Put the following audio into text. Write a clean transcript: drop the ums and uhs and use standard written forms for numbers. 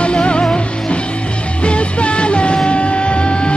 Follow.